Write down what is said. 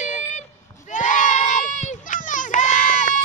5, 6.